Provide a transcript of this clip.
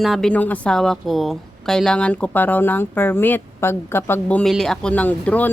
Sinabi nung asawa ko, kailangan ko pa raw ng permit kapag bumili ako ng drone.